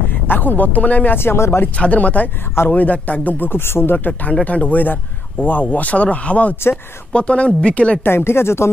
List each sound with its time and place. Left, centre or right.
0.3 s speech: left
1.1 s speech: left
1.8 s speech: left
3.5 s speech: left
4.5 s speech: left
8.0 s speech: left